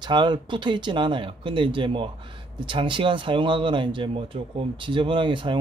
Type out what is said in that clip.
잘 붙어 있진 않아요. 근데 이제 뭐 장시간 사용하거나 이제 뭐 조금 지저분하게 사용.